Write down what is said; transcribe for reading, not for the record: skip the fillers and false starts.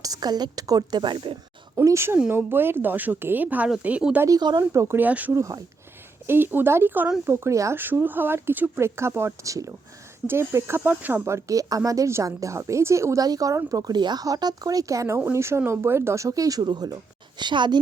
Collect করতে পারবে। 1990-এর দশকে ভারতে উদারীকরণ প্রক্রিয়া শুরু হয়। এই উদারীকরণ প্রক্রিয়া শুরু হওয়ার কিছু প্রেক্ষাপট ছিল, যে প্রেক্ষাপট সম্পর্কে আমাদের জানতে হবে যে উদারীকরণ প্রক্রিয়া হঠাৎ করে কেন 1990-এর দশকেই শুরু হলো। স্বাধীন।